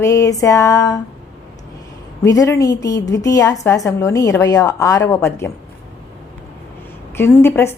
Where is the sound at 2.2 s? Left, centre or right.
Centre.